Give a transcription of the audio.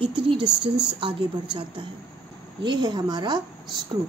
इतनी डिस्टेंस आगे बढ़ जाता है। ये है हमारा स्क्रू।